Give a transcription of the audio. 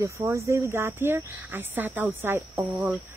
The first day we got here, I sat outside all